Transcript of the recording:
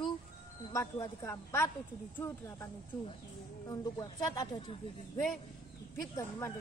4234 7787. Untuk website ada di www.bibitganduman.